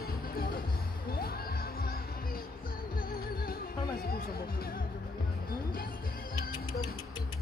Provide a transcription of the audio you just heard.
Ano man si Kuso ba?